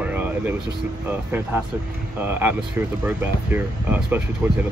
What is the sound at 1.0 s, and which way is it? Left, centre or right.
Speech, centre.